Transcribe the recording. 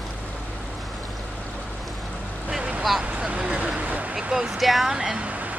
Completely blocks of the river. It goes down and